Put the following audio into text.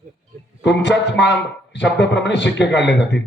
तुमच्याच शब्दाप्रमाणे शिक्के काढले जातील.